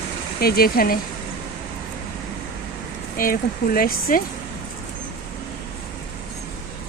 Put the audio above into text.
এই যে এখানে এরকম ফুল এসছে।